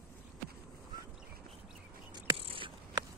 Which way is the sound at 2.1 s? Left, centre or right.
Right.